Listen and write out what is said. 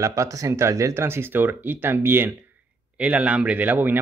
La pata central del transistor y también el alambre de la bobina.